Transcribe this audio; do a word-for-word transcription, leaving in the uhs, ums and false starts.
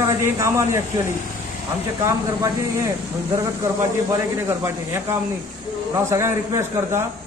हें कामां न्ही एक्चुअली आमचें काम करपाचें, हें उदरगत करपाचें, बरें कितें करपाचें हें काम न्ही. हांव सगळ्यांक रिक्वेस्ट करता.